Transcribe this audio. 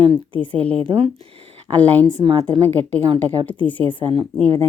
తీసేయలేదు, ఆ లైన్స్ మాత్రమే గట్టిగా ఉంటాయి కాబట్టి తీసేసాను. ఈ విధంగా.